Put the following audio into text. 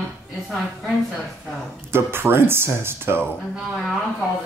It's my princess toe. The princess toe. That's how my mom calls